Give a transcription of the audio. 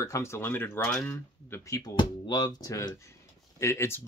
It comes to limited run, the people love to. It's